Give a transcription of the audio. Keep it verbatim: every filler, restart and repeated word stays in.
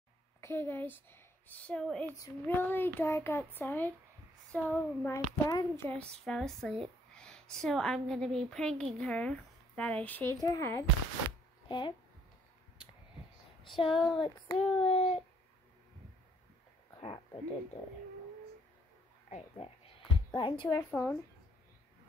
Okay guys, so it's really dark outside, so my friend just fell asleep. So I'm gonna be pranking her that I shaved her head. Okay. So let's do it. Crap, I did do it. Right there. Got into her phone.